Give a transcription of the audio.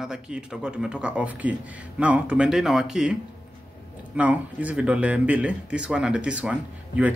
Another key, tutakuwa tumetoka off key. Now to maintain our key, now hizi vidole mbili, this one and this one, you.